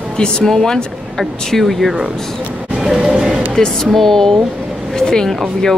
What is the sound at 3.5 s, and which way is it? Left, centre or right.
Speech, centre.